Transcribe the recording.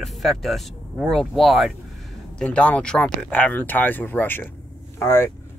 Affect us worldwide than Donald Trump having ties with Russia. All right.